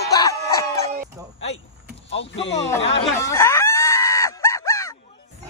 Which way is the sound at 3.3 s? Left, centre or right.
Centre.